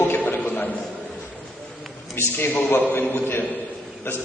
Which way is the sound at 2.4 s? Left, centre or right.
Left.